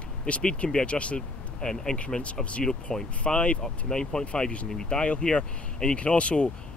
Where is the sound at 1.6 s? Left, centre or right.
Left.